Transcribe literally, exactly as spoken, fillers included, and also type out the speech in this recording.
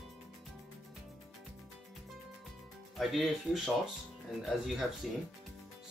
I did a few shots, and as you have seen.